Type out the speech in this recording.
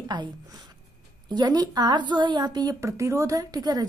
यानी आर जो है यहाँ पे ये प्रतिरोध है, ठीक है,